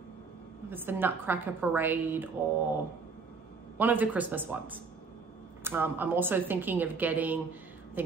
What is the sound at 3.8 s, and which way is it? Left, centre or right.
A woman's voice, centre.